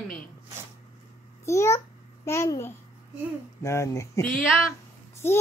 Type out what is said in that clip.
Tío, nane. Nane. Tía.